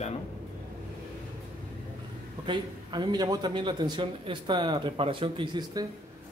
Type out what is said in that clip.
¿No? Ok, a mí me llamó también la atención esta reparación que hiciste.